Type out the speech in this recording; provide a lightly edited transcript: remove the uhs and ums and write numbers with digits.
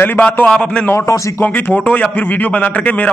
पहली बात तो आप अपने नोट और सिक्कों की फोटो या फिर वीडियो बना करके मेरा